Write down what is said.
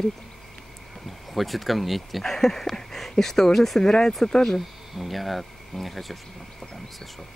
Хочет ко мне идти. И что, уже собирается тоже? Я не хочу, чтобы он пока не сошел.